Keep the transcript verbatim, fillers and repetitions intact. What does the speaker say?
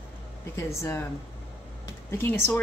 Because um, the King of Swords.